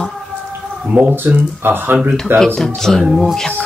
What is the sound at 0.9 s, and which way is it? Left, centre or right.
Speech, right.